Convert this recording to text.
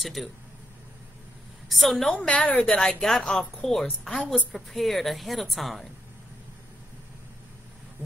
To do. So no matter that I got off course, I was prepared ahead of time.